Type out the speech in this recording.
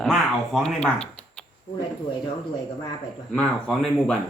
มาเอาของในบ้าน ผู้ละถ้วยสองถ้วยก็ว่าไปตัว มาเอาของในหมู่บ้าน